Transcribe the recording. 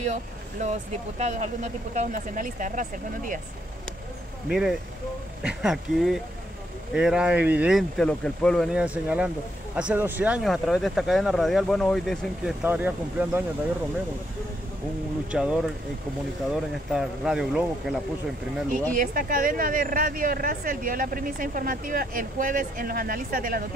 Los diputados, algunos diputados nacionalistas. Russell, buenos días. Mire, aquí era evidente lo que el pueblo venía señalando. Hace 12 años, a través de esta cadena radial, bueno, hoy dicen que estaría cumpliendo años David Romero, un luchador y comunicador en esta Radio Globo que la puso en primer lugar. Y esta cadena de radio, Russell, dio la premisa informativa el jueves en los analistas de la noticia.